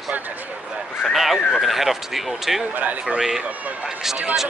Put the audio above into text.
But for now, we're going to head off to the O2 for a backstage